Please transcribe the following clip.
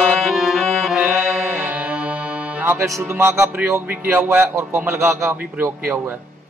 है। यहाँ पे शुद्ध मा का प्रयोग भी किया हुआ है और कोमल गा का भी प्रयोग किया हुआ है।